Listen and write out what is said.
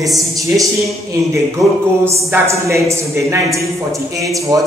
The situation in the Gold Coast that led to the 1948 what?